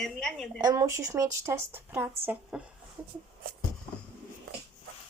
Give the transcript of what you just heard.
Ja nie wiem. Musisz mieć test pracy.